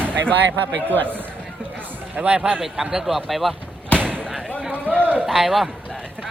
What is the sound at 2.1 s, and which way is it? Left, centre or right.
Speech, right.